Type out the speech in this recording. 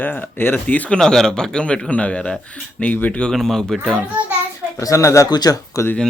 ఏరా తీసుకున్నావు కదా, పక్కన పెట్టుకున్నావు కదా, నీకు పెట్టుకోకుండా మాకు పెట్టావు. ప్రసన్న దా కూర్చో కొద్దిగా.